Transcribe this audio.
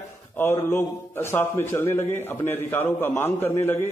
और लोग साथ में चलने लगे, अपने अधिकारों का मांग करने लगे।